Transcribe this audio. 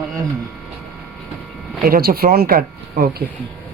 এটা হচ্ছে ফ্রন্ট কাট। ওকে।